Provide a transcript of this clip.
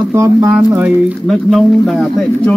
អត់ទាន់បានអីនៅក្នុងដែលអតិថិជន។